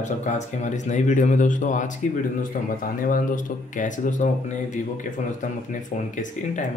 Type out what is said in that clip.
आप सबका आज की हमारी इस नई वीडियो में दोस्तों। आज की वीडियो में दोस्तों हम बताने वाले हैं दोस्तों कैसे दोस्तों हम अपने वीवो के फ़ोन दोस्तों हम अपने फ़ोन के स्क्रीन टाइम।